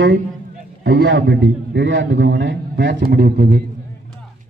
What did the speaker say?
ஐயாப்பட்டி ரெடியாக இருந்துக்கோங்கண்ணே, மேட்ச் முடிய போகுது.